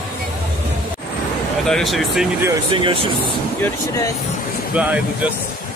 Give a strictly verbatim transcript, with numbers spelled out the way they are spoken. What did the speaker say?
Evet arkadaşlar, Hüseyin gidiyor. Hüseyin, görüşürüz. Görüşürüz. Biz buradan ayrılacağız.